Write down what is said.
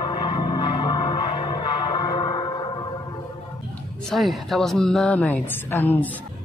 So that was Mermaids, and